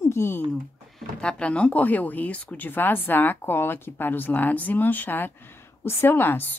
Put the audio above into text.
Pinguinho, tá? Pra não correr o risco de vazar a cola aqui para os lados e manchar o seu laço.